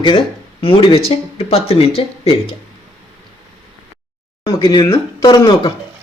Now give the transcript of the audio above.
നമുക്കിത് മൂടി വെച്ച് ഒരു 10 മിനിറ്റ് വേവിക്കാം. നമുക്കിനി ഒന്ന് തുറന്നു നോക്കാം.